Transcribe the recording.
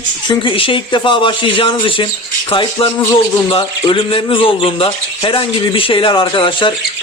Çünkü işe ilk defa başlayacağınız için kayıplarınız olduğunda, ölümleriniz olduğunda herhangi bir şeyler arkadaşlar.